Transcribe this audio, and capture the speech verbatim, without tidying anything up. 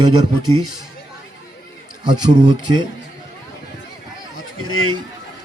হাজার পঁচিশ আজ শুরু হচ্ছে। আজকের এই।